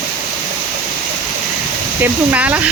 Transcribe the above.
เต็มทุ่งนาแล้ว